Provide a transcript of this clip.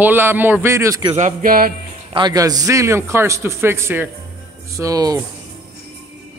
Whole lot more videos because I've got a gazillion cars to fix here. So.